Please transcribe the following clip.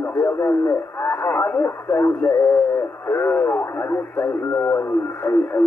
There then, mate. I just think that, I just think no, and.